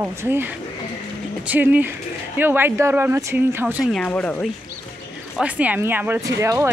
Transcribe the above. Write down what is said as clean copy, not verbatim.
आउँछ कि छिर्ने। यो व्हाइट दरबारमा छिर्ने ठाउँ चाहिँ यहाँबाट हो है। अस्ति हामी यहाँबाट छिर्या हो।